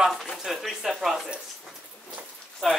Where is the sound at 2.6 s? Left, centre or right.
Centre.